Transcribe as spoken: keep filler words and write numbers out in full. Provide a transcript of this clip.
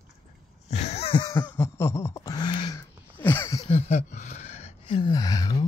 Hello.